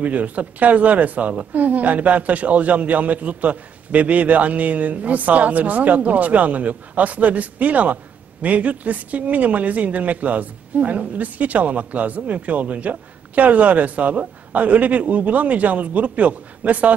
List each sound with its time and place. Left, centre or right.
0.0 s speech: right